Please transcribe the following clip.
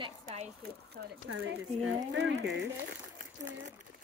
Next day is the silent disco. Silent disco. Yeah. Very good. Yeah.